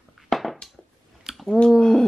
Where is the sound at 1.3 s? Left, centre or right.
Centre.